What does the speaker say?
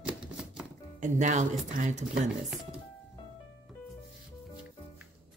And now it's time to blend this.